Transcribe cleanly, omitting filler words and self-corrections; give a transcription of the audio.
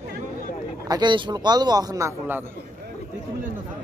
Aka, nechi pul qoldi bu oxir narx bo'ladi? 2 milliondan.